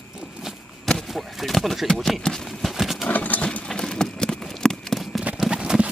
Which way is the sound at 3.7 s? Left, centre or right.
Centre.